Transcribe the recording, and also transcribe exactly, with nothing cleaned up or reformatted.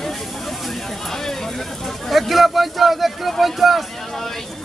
এক কিলো পঞ্চাশ, এক কিলো পঞ্চাশ।